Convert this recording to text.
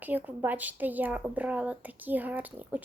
Як ви бачите, я обрала такі гарні.